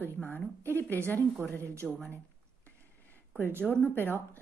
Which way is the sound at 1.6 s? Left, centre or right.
Right.